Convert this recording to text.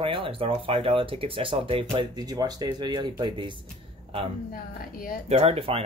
$20. They're all $5 tickets. I saw Dave play. Did you watch Dave's video? He played these. Not yet. They're hard to find.